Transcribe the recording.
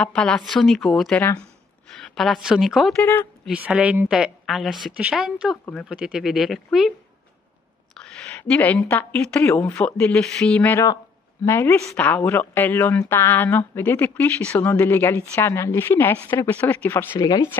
A Palazzo Nicotera. Palazzo Nicotera, risalente al Settecento, come potete vedere qui, diventa il trionfo dell'effimero, ma il restauro è lontano. Vedete qui ci sono delle galiziane alle finestre, questo perché forse le galiziane